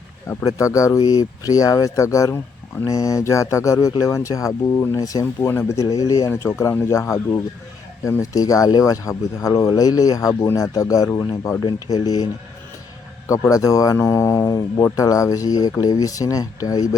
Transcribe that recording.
આપણે તગારું એ ફ્રી આવે તગારું. અને જો આ તગારું એક લેવાનું છે, સાબુ ને શેમ્પુ અને બધી લઈ લઈએ. અને છોકરાઓને જો સાબુ એમ કે આ લેવા છે સાબુ, તો હાલો લઈ લઈએ સાબુ ને આ તગારું ને પાવડરની ઠેલી ને કપડાં ધોવાનું બોટલ આવે છે એ એક લેવી છે ને તો એ.